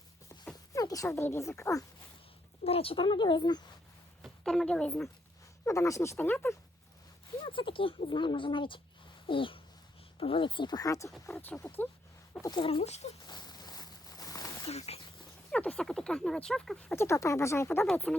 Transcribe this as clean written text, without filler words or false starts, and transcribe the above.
Ну і пішов дріб'язок. О, до речі, термобілизна. Термобілизна. Ну, домашні штанята. Ну, це такі, не знаю, може, навіть і по вулиці, і по хаті. Коротше, отакі. Отакі времушки. Так. Ну, то всяка така мелочовка. Оті топи я бажаю, подобається мені.